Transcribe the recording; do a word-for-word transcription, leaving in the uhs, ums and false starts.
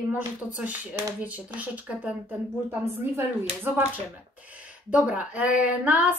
Może to coś, wiecie, troszeczkę ten, ten ból tam zniweluje. Zobaczymy. Dobra, na